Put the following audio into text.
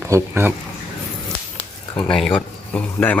6 นะครับ ข้างในก็ได้